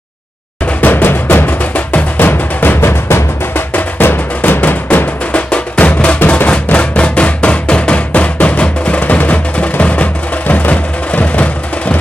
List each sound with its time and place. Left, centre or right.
0.7 s music: left
2.8 s music: left
3.7 s music: left
5.3 s drum: left
6.1 s music: left